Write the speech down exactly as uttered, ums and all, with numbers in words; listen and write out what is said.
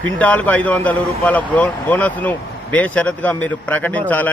క్వింటాల్కు ఐదు వందల రూపాయల బో- బోనస్ను బేషరతుగా మీరు ప్రకటించాలని.